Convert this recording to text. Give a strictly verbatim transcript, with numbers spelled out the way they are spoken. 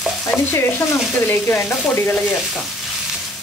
അതിനുശേഷം നമുക്കിതിലേക്ക് വേണ്ട പൊടികൾ ചേർക്കാം.